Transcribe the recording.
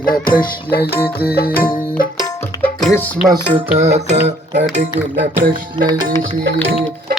ప్రశ్న ఇది. క్రిస్మస్ తాత అడిగిన ప్రశ్న ఇది.